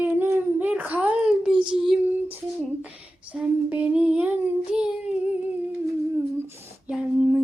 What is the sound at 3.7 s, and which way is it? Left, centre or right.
Child singing, centre.